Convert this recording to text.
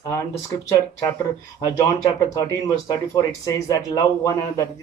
And the scripture chapter, John chapter 13 verse 34, it says that love one another.